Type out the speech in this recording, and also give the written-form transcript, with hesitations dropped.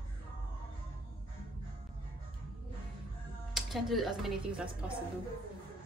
Trying to do as many things as possible.